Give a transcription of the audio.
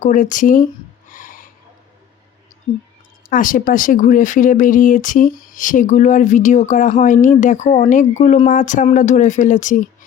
করেছি, আশেপাশে ঘুরে ফিরে বেরিয়েছি, সেগুলো আর ভিডিও করা হয়নি। দেখো অনেকগুলো মাছ আমরা ধরে ফেলেছি।